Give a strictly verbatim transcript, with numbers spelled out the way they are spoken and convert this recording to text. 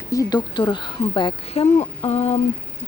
І доктор Бекхем.